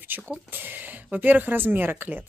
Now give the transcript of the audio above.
Во-первых, размеры клеток.